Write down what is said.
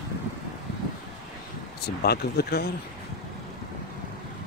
It's the back of the car.